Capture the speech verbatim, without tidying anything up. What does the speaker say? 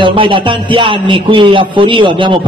Ormai da tanti anni qui a Forio abbiamo.